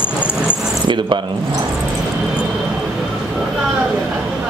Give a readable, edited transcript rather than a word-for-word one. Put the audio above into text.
இது பாருங்க.